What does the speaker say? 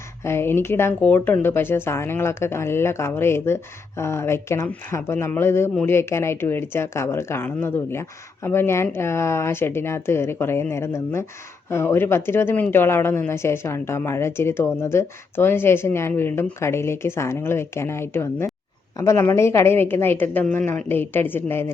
എനിക്കിടാൻ കോട്ടുണ്ട്, പക്ഷേ സാധനങ്ങളൊക്കെ നല്ല കവർ ചെയ്ത് വെക്കണം. അപ്പോൾ നമ്മളിത് മൂടി വെക്കാനായിട്ട് മേടിച്ച കവർ കാണുന്നതുമില്ല. അപ്പോൾ ഞാൻ ആ ഷെഡിനകത്ത് കയറി കുറേ നേരം നിന്ന് ഒരു 10-20 മിനിറ്റോളം അവിടെ നിന്ന ശേഷമാണ് കേട്ടോ മഴ ഇച്ചിരി തോന്നുന്നത്. തോന്നിയ ശേഷം ഞാൻ വീണ്ടും കടയിലേക്ക് സാധനങ്ങൾ വെക്കാനായിട്ട് വന്ന്. അപ്പോൾ നമ്മുടെ ഈ കടയിൽ വെക്കുന്ന ഐറ്റത്തിലൊന്നും ഡേറ്റ് അടിച്ചിട്ടുണ്ടായിരുന്നില്ല.